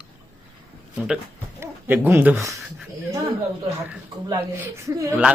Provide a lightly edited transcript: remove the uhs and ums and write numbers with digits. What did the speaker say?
ওটা ঘুম দেবো। বাবু, তোর হাত খুব লাগে।